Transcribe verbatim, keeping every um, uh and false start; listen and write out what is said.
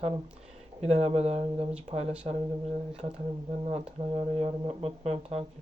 Videolara beraber videomuzu paylaşalım, videomuzu like atalım, videonun altına yorum, yorum yapmayı unutmayın. Takip.